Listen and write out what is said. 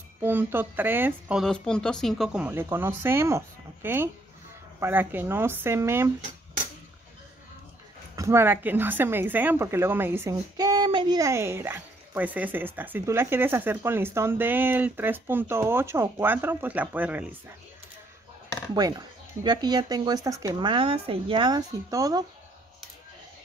2.3 o 2.5 como le conocemos, ¿ok? Para que no se me dicen, porque luego me dicen, ¿qué medida era? Pues es esta. Si tú la quieres hacer con listón del 3.8 o 4, pues la puedes realizar. Bueno, yo aquí ya tengo estas quemadas, selladas y todo.